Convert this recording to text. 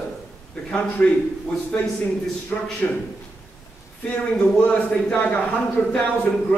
The country was facing destruction. Fearing the worst, they dug 100,000 graves.